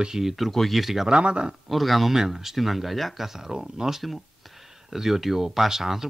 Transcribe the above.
Όχι τουρκογύφτικα πράγματα, οργανωμένα, στην αγκαλιά, καθαρό, νόστιμο, διότι ο πας άνθρωπος.